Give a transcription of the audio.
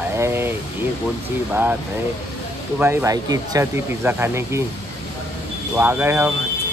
है, ये कौन सी बात है? तो भाई, भाई की इच्छा थी पिज़्ज़ा खाने की, तो आ गए हम।